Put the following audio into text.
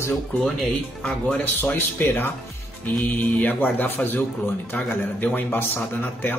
O clone aí, agora é só esperar e aguardar fazer o clone, tá, galera? Deu uma embaçada na tela.